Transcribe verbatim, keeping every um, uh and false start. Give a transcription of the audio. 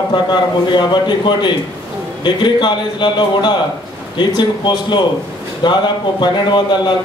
ప్రకారం ఉంది కాబట్టి, ఇంకోటి డిగ్రీ కాలేజీలలో కూడా టీచింగ్ పోస్టులు దాదాపు పన్నెండు వందల.